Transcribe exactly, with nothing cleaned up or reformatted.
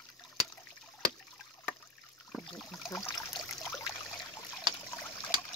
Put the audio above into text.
(no speech)